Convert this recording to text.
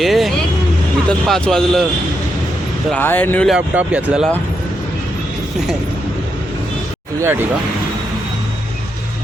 ए, इथंच 5 वाजलं. तर हा न्यू लॅपटॉप घेतलेला तुझ्यासाठी का?